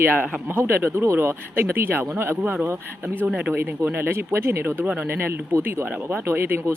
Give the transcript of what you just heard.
မဟုတ်တဲ့အတွက်သူတို့တော့တိတ်မသိကြဘူးပေါ့နော်။အခုကတော့သမီးစိုးနဲ့ဒေါ်အေတင်ကိုနဲ့လက်ရှိပွဲဖြစ်နေတော့သူတို့ကတော့နည်းနည်းလူပိုသိသွားတာပေါ့ကွာ။ဒေါ်အေတင်ကို။